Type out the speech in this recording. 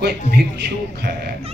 कोई भिक्षुक है।